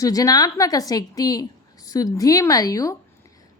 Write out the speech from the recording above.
సృజనాత్మక శక్తి, శుద్ధి మరియు.